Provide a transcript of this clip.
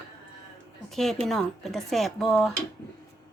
โอเคพี่น้องเป็นตาแซ่บบ่